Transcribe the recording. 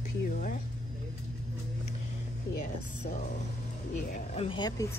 Pure. Yeah, so yeah, I'm happy to.